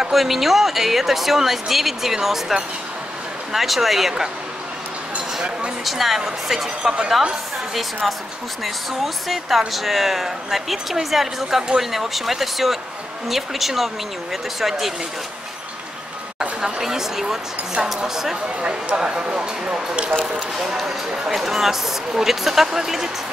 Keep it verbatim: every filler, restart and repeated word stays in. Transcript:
Такое меню, и это все у нас девять девяносто на человека. Мы начинаем вот с этих пападамс. Здесь у нас вот вкусные соусы, также напитки мы взяли безалкогольные. В общем, это все не включено в меню, это все отдельно идет. Так, нам принесли вот самосы. Это у нас курица так выглядит.